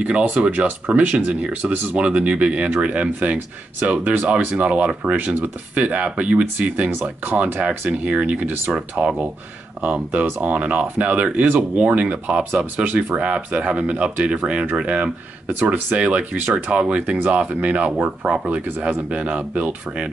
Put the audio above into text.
You can also adjust permissions in here. So this is one of the new big Android M things. So there's obviously not a lot of permissions with the Fit app, but you would see things like contacts in here, and you can just sort of toggle those on and off. Now there is a warning that pops up, especially for apps that haven't been updated for Android M, that sort of say like if you start toggling things off, it may not work properly because it hasn't been built for Android.